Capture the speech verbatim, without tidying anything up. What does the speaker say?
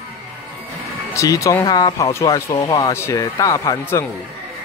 集中他跑出来说话，写大盘正午。